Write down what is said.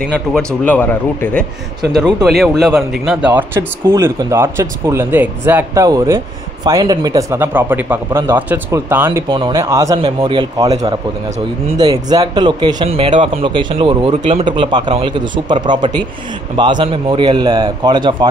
பார்த்தீங்கன்னா டுவர்ட்ஸ் உள்ளே வர ரூட் இது. ஸோ இந்த ரூட் வழியாக உள்ளே வந்தீங்கன்னா இந்த ஆர்ச்சர்ட் ஸ்கூல் இருக்கும். இந்த ஆர்ச்சர்ட் ஸ்கூல்லேருந்து எக்ஸாக்டாக ஒரு 500 மீட்டர்ஸில் தான் ப்ராப்பர்ட்டி பார்க்க போகிறோம். இந்த ஆர்ச்சர்ட் ஸ்கூல் தாண்டி போனோடனே ஆசான் மெமோரியல் காலேஜ் வரப்போகுதுங்க. ஸோ இந்த எக்ஸாக்ட் லொக்கேஷன் மேடவாக்கம் லொக்கேஷனில் ஒரு கிலோமீட்டருக்குள்ளே பார்க்குறவங்களுக்கு இது சூப்பர் ப்ராப்பர்ட்டி. நம்ம ஆசான் memorial college of